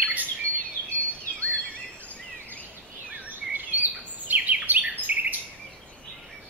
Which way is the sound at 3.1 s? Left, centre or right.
Right.